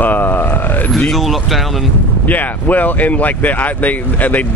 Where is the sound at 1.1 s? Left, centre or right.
Centre.